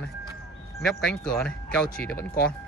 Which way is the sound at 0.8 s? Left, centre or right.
Centre.